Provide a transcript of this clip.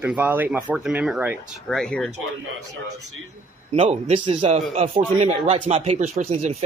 And violate my Fourth Amendment rights right here. No, this is a Fourth Amendment right to my papers, persons, and